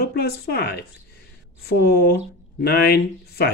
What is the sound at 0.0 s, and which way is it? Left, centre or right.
Speech, left.